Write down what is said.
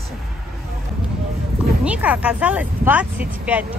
Клубника оказалась 25.